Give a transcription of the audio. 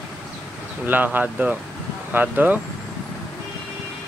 लाओ हाथ दो, हाथ दो।